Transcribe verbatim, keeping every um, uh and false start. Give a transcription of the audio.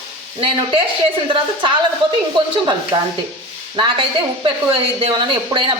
నేను టేస్ట్ చేసిన తర్వాత చాలకపోతే ఇంకొంచెం కలుపుతా అంతే. నాకైతే ఉప్పు ఎక్కువ వేద్దేమోనని ఎప్పుడైనా.